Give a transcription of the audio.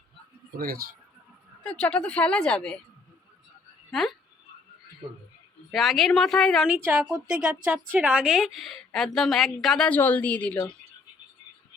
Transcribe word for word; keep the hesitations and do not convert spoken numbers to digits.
পড়ে গেছে। তো চাটা তো ফেলা যাবে। হ্যাঁ, কি করবে? রাগের মাথায় রনি চা করতে চাচ্ছে, রাগে একদম এক গাদা জল দিয়ে দিল।